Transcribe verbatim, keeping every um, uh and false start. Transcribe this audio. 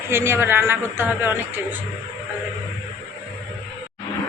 খেয়ে নিয়ে আবার রান্না করতে হবে, অনেক টেনশন, ভালো লাগে।